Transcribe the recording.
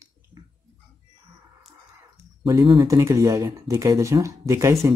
මුලින්ම මෙතන එක ලියාගන්න. 2.2.